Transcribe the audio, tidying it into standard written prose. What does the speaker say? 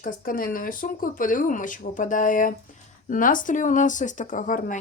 З тканинною сумкою, подивимося, що випадає. На столі у нас ось така гарна.